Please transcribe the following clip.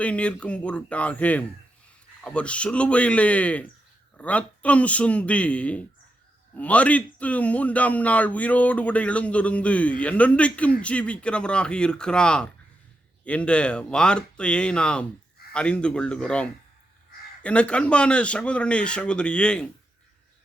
நீக்கும் பொருட்டாக அவர் சிலுவையிலே இரத்தம் சிந்தி மரித்து மூன்றாம் நாள் உயிரோடு கூட எழுந்திருந்து என்றென்றைக்கும் ஜீவிக்கிறவராக இருக்கிறார் என்ற வார்த்தையை நாம் அறிந்து கொள்ளுகிறோம். எனக்கு அன்பான சகோதரனே, சகோதரியே.